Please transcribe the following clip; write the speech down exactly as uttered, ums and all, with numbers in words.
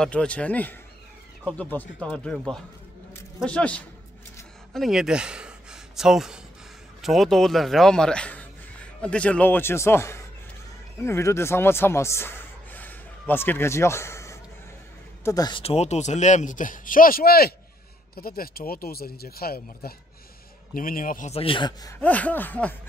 འགྲོ བྱས ནི ཁབ ཏུ བཱ སྐེ ཏ ག འགྲོ ཡིན པ ད ཤོ ཤ ཨ ནི ངས དེ ཚའོ གྲོགས ཏོ ལ རེ བ མ རེད། ཨ འདི ཆེ ལོག གོ བྱས སོང། ཨ ནི བི ཌིའོ དེ ཚང མ ཚ མ སི བཱ སྐེ ག ཅི ཡོ ད ད གྲོགས ཏོ ཟ ལས མི འདུག དེ ཤོ ཤ ཝེ ད ད དེ གྲོགས ཏོ ཟ ཡིན ཅེ ཁ ཡོད མ རེད ད ཉི མ ཉི ང ཕག ཚ གི།